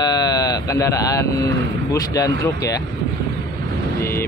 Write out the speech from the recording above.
Kendaraan bus dan truk ya di.